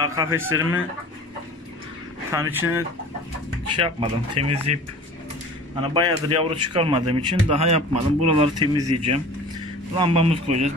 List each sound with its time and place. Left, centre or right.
0.0 s a man's voice: centre
2.3 s a man's voice: centre
3.8 s a man's voice: centre
5.8 s a man's voice: centre
8.8 s speech: right
9.9 s a man's voice: centre